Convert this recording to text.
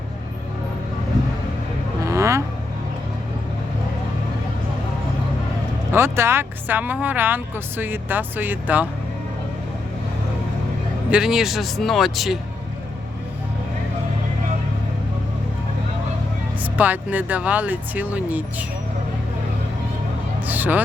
А? Отак, з самого ранку суєта, суєта. Вірніше, з ночі. Спать не давали цілу ніч. Що?